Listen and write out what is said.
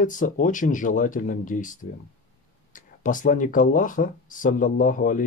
Очень желательным действием. Посланник Аллаха, саллаллаху.